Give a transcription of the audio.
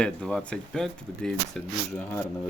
Т-25, дивіться, дуже гарно.